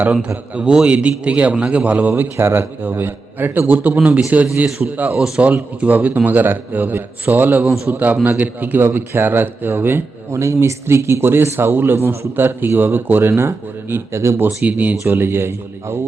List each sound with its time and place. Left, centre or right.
0.0 s a man's voice: right
10.3 s a man's voice: right
13.9 s speech: right
14.4 s a man's voice: right
15.0 s speech: right